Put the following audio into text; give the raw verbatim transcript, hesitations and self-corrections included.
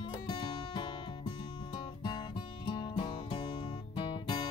(no speech)